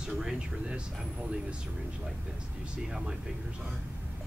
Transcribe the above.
Syringe for this, I'm holding the syringe like this. Do you see how my fingers are?